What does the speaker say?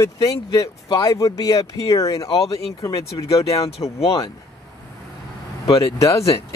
Would think that 5 would be up here and all the increments would go down to 1. But it doesn't.